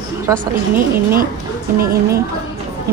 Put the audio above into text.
Rasa ini.